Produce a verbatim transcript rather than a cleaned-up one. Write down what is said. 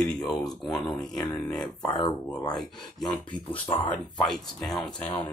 Videos going on the internet viral, like young people starting fights downtown.